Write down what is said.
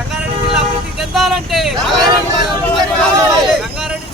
రంగారెడ్డి జిల్లా అభివృద్ధి చెందాలంటే రంగారెడ్డి.